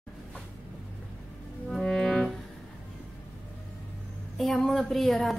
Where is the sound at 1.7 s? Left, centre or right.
Centre.